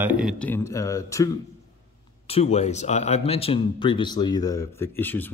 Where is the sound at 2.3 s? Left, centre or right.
Centre.